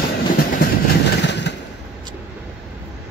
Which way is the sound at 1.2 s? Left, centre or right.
Left.